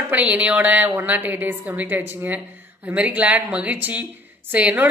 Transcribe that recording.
பண்ணி என்னையோட 108 days complete ஆயிடுச்சுங்க. I very glad, மகிழ்ச்சி. ஸோ என்னோட